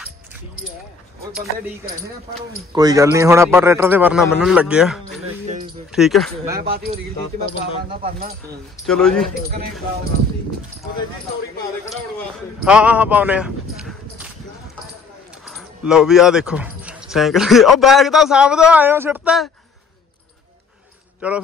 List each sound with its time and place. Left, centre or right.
2.7 s a man's voice: centre
5.2 s speech: right
5.9 s a man's voice: centre
7.9 s speech: centre
8.8 s a man's voice: centre
12.6 s speech: centre
15.4 s speech: centre
21.2 s a man's voice: centre